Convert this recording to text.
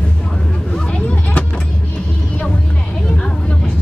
还有一回来，还有一回来。